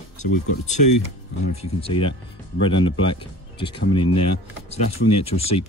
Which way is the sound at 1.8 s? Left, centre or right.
Centre.